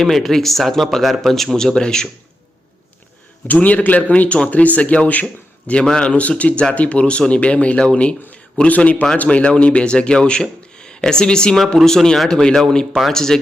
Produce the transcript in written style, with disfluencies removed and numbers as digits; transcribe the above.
Matrix સાતમા પગાર પંચ મુજબ રહેશે. જુનિયર ક્લર્કની 34 જગ્યાઓ છે, જેમાં અનુસૂચિત જાતિ પુરુષોની બે, મહિલાઓની, પુરુષોની પાંચ, મહિલાઓની બે જગ્યાઓ છે. એસઈબીસીમાં પુરુષોની આઠ, મહિલાઓની પાંચ જગ્યા.